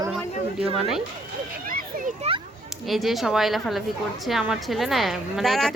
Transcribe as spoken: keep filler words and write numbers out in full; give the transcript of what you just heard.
একটু ভিডিও বানাই। এই যে সবাই লাফালাফি করছে, আমার ছেলে না মানে এটাতে।